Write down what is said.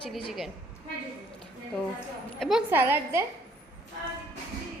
Chilli chicken তো এবং salad দে।